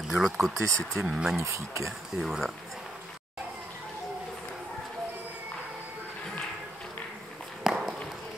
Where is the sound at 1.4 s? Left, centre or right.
Right.